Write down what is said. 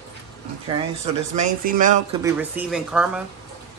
Okay, so this main female could be receiving karma.